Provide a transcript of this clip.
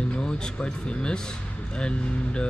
I know it's quite famous, and